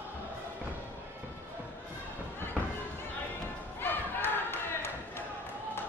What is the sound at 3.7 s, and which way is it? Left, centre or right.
Crowd, left.